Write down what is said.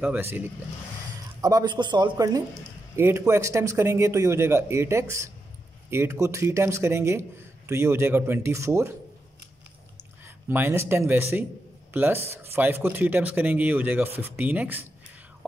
वैसे ही लिख लें। अब आप इसको सॉल्व कर लें, 8 को x times करेंगे तो ये हो जाएगा 8x, 8 को 3 टाइम्स करेंगे तो ये हो जाएगा 24, माइनस 10 वैसे ही, प्लस 5 को 3 टाइम्स करेंगे ये हो जाएगा 15x।